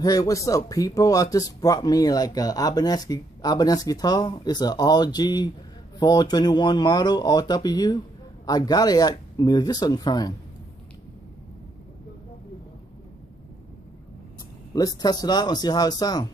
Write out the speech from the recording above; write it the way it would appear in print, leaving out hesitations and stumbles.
Hey, what's up, people? I just brought me like a Ibanez guitar. It's a RG 421 model, RW. I got it at Musician Friend. Let's test it out and see how it sounds.